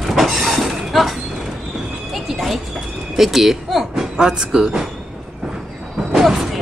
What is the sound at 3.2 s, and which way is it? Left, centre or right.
Speech, centre.